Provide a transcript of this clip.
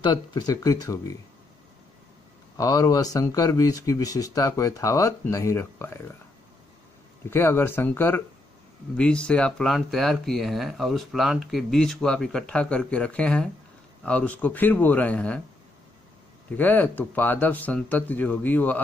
पृथक्कृत होगी और वह संकर बीज की विशेषता को यथावत नहीं रख पाएगा। ठीक है, अगर संकर बीज से आप प्लांट तैयार किए हैं और उस प्लांट के बीज को आप इकट्ठा करके रखे हैं और उसको फिर बो रहे हैं, ठीक है, तो पादप संतति जो होगी वह।